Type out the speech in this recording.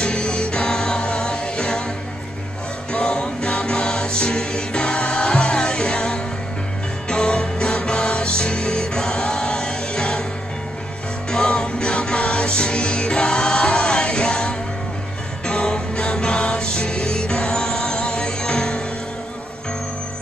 Shivaya. Om Namah Shivaya. Om Namah Shivaya. Om Namah Shivaya. Om Namah Shivaya.